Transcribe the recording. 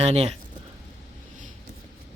ฮะเนี่ย